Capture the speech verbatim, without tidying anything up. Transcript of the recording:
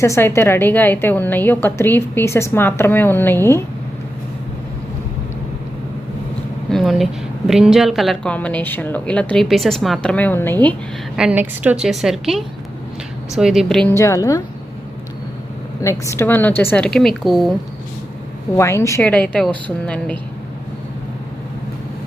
Pieces అయితే రెడీగా అయితే ఉన్నాయి. ఒక త్రీ పీసెస్ మాత్రమే ఉన్నాయి. ఇదిగోండి, బ్రింజాల్ కలర్ కాంబినేషన్లో ఇలా త్రీ పీసెస్ మాత్రమే ఉన్నాయి. అండ్ నెక్స్ట్ వచ్చేసరికి, సో ఇది brinjal. Next one వచ్చేసరికి మీకు వైన్ షేడ్ అయితే వస్తుందండి.